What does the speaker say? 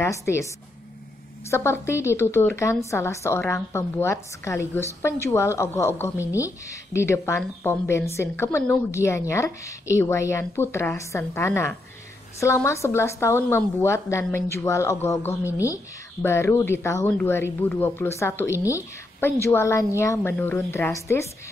Drastis. Seperti dituturkan salah seorang pembuat sekaligus penjual ogoh-ogoh mini di depan pom bensin Kemenuh Gianyar, Iwayan Putra Sentana. Selama 11 tahun membuat dan menjual ogoh-ogoh mini, baru di tahun 2021 ini penjualannya menurun drastis.